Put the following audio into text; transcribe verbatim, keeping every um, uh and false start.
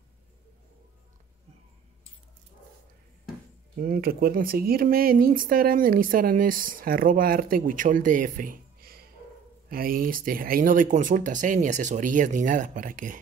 Recuerden seguirme en Instagram. En Instagram es arroba artehuicholdf. Ahí, este, ahí no doy consultas, eh, ni asesorías, ni nada, para que